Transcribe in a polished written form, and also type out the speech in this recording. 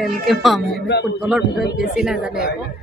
এনেকৈ পাম। ফুটবলৰ বিষয়ে বেছি নাজানো একো।